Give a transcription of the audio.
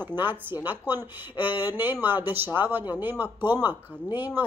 Stagnacije, nakon nema dešavanja, nema pomaka, nema.